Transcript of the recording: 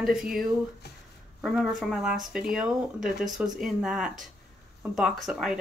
And if you remember from my last video that this was in that box of items.